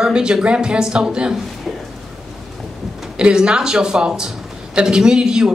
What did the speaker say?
Verbiage your grandparents told them. It is not your fault that the community you were